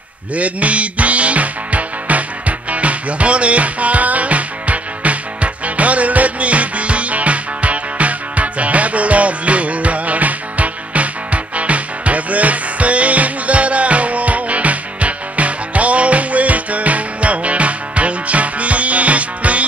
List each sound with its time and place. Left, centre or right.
0.4 s music: right